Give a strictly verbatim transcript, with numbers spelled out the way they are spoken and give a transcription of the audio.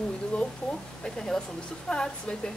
e do low poo, vai ter a relação dos sulfatos, vai ter